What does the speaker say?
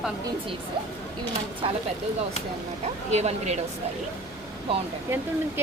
Pumpkin seeds ఇవి మనకి చాలా పెద్దగా వస్తాయి అన్నమాట. A1 grade వస్తాయి, బాగుంటాయి. ఎంత ఉంటుంది?